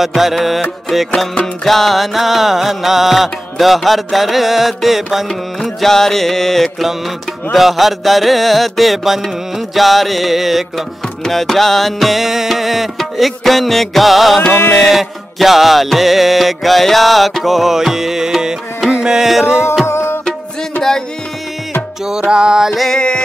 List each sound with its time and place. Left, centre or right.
0.0 s music: centre
5.6 s music: centre
11.2 s music: centre
22.0 s music: centre
22.8 s music: left